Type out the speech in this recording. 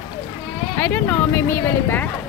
I don't know, maybe very bad.